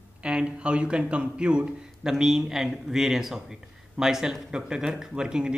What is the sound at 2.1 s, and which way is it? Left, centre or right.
Speech, centre.